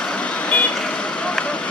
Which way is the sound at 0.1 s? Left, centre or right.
Left.